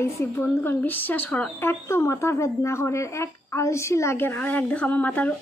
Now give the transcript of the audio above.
বন্ধুগণ বিশ্বাস করো, এক তো মাথা বেদনা করে, এক আলসি লাগে, আর এক দেখো আমার মাথার।